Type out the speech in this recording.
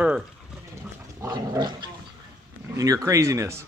Her. And your craziness.